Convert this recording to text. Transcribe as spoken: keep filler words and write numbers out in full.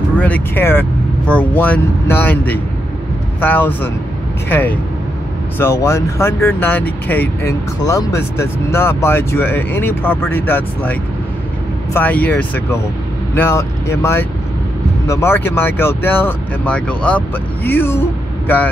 Really care for one ninety thousand K. So one hundred ninety K in Columbus does not buy you any property that's like five years ago. Now it might, the market might go down, it might go up, but you guys.